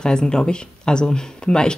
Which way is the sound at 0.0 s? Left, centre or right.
Centre.